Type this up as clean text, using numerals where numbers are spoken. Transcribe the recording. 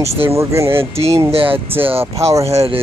Then we're going to deem that powerhead